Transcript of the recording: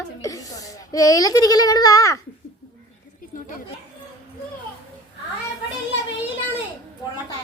വെയിലത്തിരിക്കല്ലേ, ഇങ്ങോട്ട് വാ.